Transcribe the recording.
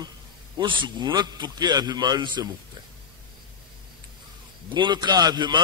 उस गुणत्व के अभिमान से मुक्त है। गुण का अभिमान।